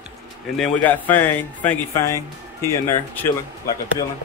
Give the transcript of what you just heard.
And then we got Fang, Fangy Fang. He in there chilling like a villain.